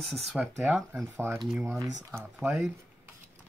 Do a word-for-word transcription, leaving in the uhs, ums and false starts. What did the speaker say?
Are swept out and five new ones are played.